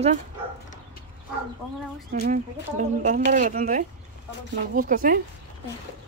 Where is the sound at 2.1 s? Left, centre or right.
Right.